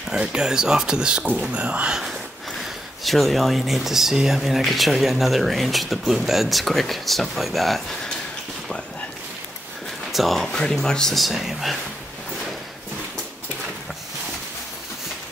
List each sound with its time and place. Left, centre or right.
0.1 s speech: centre
2.0 s speech: centre
10.1 s speech: centre